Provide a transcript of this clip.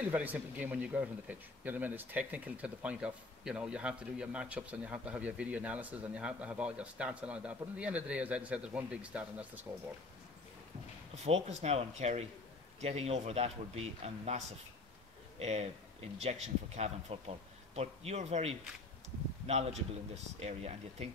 A very simple game when you go out on the pitch. You know what I mean? It's technical to the point of, you know, you have to do your matchups and you have to have your video analysis and you have to have all your stats and all that. But in the end of the day, as I said, there's one big stat and that's the scoreboard. The focus now on Kerry, getting over that would be a massive injection for Cavan football. But you're very knowledgeable in this area and you think